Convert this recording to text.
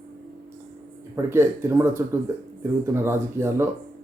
ఇప్పటికే తిరుమల చుట్టూ తిరుగుతున్న రాజకీయాల్లో.